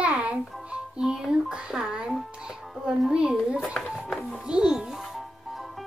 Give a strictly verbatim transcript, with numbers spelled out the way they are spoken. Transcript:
Then you can remove these.